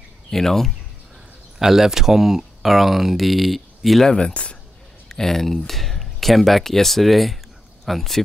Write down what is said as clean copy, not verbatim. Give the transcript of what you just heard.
You know, I left home around the 11th and came back yesterday on